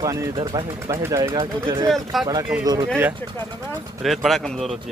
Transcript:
पानी इधर बह जाएगा क्योंकि रेत बड़ा कमज़ोर होती है, रेत बड़ा कमज़ोर होती है।